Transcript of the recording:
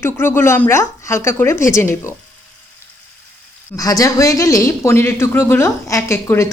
টুকরোগুলো আমরা হালকা করে ভেজে নেব। ভাজা হয়ে গেলেই পনিরের টুকরোগুলো এক এক করে।